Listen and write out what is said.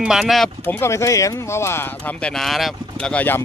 มันนะครับผมก็ไม่เคยเห็นเพราะว่าทำแต่นานะครับแล้วก็ยำ